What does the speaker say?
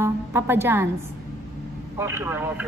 Papa John's. Okay, ma'am. Okay.